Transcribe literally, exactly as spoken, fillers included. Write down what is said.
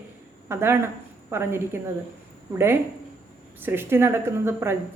അതാണ് പറഞ്ഞിരിക്കുന്നത്. ഇവിടെ സൃഷ്ടി നടക്കുന്നത് പ്ര.